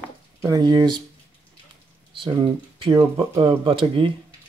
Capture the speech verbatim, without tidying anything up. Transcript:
I'm going to use some pure bu- uh, butter ghee.